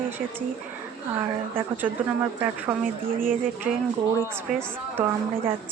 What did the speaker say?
এসেছি। আর দেখো 14 নম্বর প্ল্যাটফর্মে দিয়ে দিয়েছে ট্রেন গৌড় এক্সপ্রেস। তো আমরা যাচ্ছি।